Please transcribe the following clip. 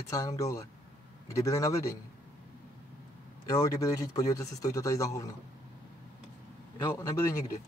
Kecá jenom dole. Kdy byli na vedení? Jo, kdy byli říct, podívejte se, stojí to tady za hovno. Jo, nebyli nikdy.